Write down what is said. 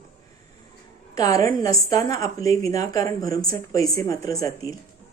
कारण नसताना आपले विनाकारण भरमसाठ पैसे मात्र जातील.